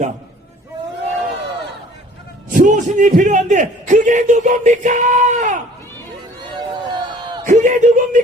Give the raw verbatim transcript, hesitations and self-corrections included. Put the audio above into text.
수호신이 필요한데 그게 누굽니까? 그게 누굽니까?